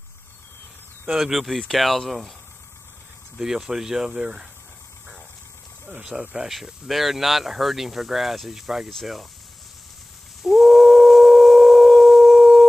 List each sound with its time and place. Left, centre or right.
1.1 s speech: centre
3.3 s speech: centre
5.9 s speech: centre
6.3 s speech: centre
10.4 s a sound: centre